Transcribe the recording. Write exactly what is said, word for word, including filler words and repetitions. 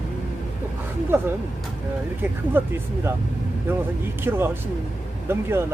또 큰 것은 이렇게 큰 것도 있습니다. 이런 것은 이 킬로그램가 훨씬 넘겨.